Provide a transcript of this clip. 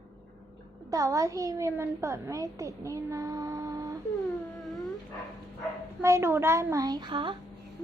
แต่ว่าทีวีมันเปิดไม่ติดนี่นะ ไม่ดูได้ไหมคะ?